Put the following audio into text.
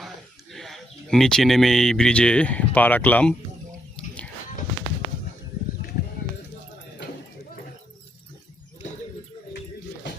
নিচে নেমে এই ব্রিজে পা রাখলাম।